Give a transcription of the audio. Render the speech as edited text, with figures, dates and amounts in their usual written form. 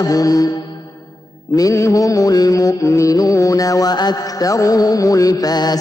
لهم. منهم المؤمنون وأكثرهم الفاسقون.